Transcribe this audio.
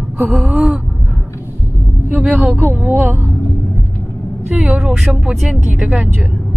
啊，右边好恐怖啊，就有种深不见底的感觉。